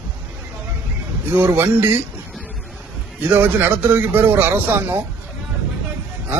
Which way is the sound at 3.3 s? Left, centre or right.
Right.